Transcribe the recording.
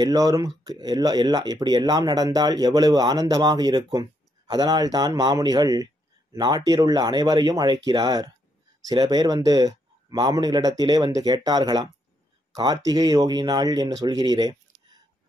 எல்லோரும் இப்படி எல்லாம் நடந்தால் எவ்வளவு ஆனந்தமாக இருக்கும். அதனால் தான் மாமுனிகள் நாட்டிலுள்ள அனைவரையும் அழைக்கிறார். சில பேர் வந்து மாமுனிகளிடத்திலே வந்து கேட்டார்களாம், கார்த்திகை ரோகிணி நாள் என்று சொல்கிறீரே,